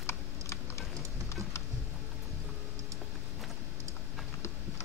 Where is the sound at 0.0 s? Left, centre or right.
Left.